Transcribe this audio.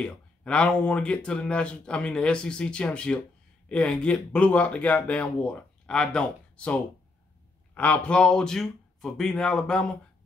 And I don't want to get to the SEC championship and get blew out the goddamn water. I don't. So I applaud you for beating Alabama.